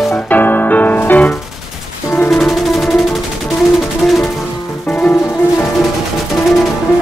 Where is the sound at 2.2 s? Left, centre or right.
Centre.